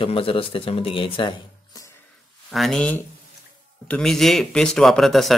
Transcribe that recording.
चम्मच रस त्याच्यामध्ये घ्यायचा आहे. आणि तुम्ही जे पेस्ट वापरत असाल.